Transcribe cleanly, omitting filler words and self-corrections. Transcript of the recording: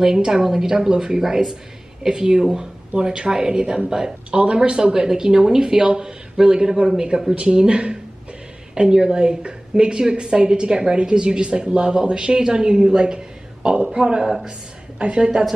Linked, I will link it down below for you guys if you want to try any of them, but all of them are so good. Like, you know when you feel really good about a makeup routine and you're like, makes you excited to get ready because you just like love all the shades on you and you like all the products. I feel like that's